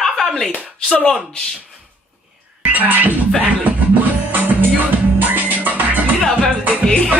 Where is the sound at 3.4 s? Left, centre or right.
Right.